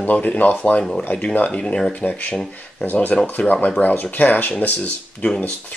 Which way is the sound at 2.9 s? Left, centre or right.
Left.